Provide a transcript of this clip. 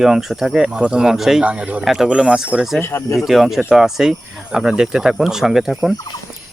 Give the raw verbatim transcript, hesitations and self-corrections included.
অংশ থাকে, প্রথম অংশেই এতগুলো মাছ পড়েছে, দ্বিতীয় অংশে তো আছেই। আপনারা দেখতে থাকুন, সঙ্গে থাকুন।